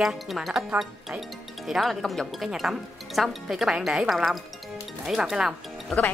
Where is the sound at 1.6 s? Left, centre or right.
Centre.